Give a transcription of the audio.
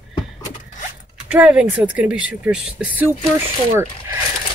Driving, so it's gonna be super, super short.